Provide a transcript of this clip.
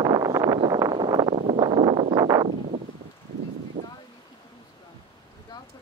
Zdaj Striglav je nekaj drugega. Triglav.